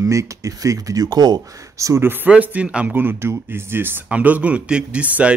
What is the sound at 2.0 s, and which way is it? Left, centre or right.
Speech, right.